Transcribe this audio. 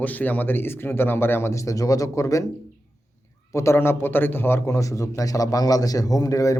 অবশ্যই আমাদের স্ক্রিনে দেওয়া নাম্বারে আমাদের সাথে যোগাযোগ করবেন। প্রতারণা প্রতারিত হওয়ার কোনো সুযোগ নাই। সারা বাংলাদেশে হোম ডেলিভারির।